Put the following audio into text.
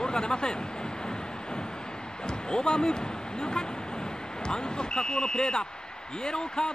ールが出ません。オーバームーブ抜か、反則覚悟のプレーだ。イエローカード。